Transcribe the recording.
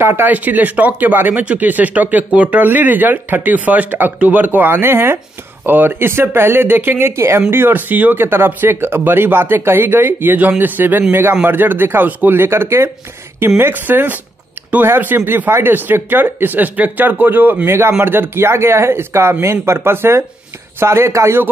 Tata steel stock के बारे में, चूंकि इस स्टॉक के क्वार्टरली रिजल्ट 31 अक्टूबर को आने हैं और इससे पहले देखेंगे कि एमडी और सीईओ के तरफ से एक बड़ी बातें कही गई। ये जो हमने 7 मेगा मर्जर देखा उसको लेकर के कि make sense to have simplified structure। इस स्ट्रक्चर को जो मेगा मर्जर किया गया है इसका मेन पर्पस है सारे कार्यों को।